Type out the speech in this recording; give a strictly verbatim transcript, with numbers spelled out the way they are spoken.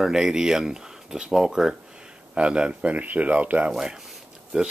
eighty in the smoker and then finished it out that way. This